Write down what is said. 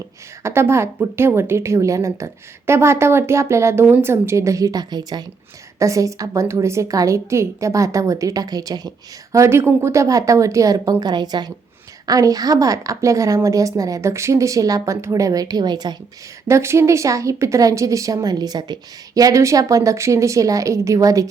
आता भात पुठ्ठ्यावरती ठेवल्यानंतर त्या भातावरती आपल्याला 2 चमचे दही टाकायचं आहे. तसेच आपण थोडेसे काळे तीळ त्या भातावरती टाकायचे आहे. हळदी कुंकू त्या भातावरती अर्पण करायचं आहे आणि हा भात आपल्या घरामध्ये असणाऱ्या दक्षिण दिशेला आपण थोड्या वेळ ठेवायचा आहे. दक्षिण दिशा ही पितरांची दिशा मानली जाते. या दिवशी आपण दक्षिण दिशेला एक दिवा देखील